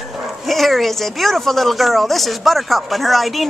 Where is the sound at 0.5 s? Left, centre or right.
Centre.